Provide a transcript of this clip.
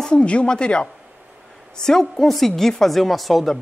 Fundir o material. Se eu conseguir fazer uma solda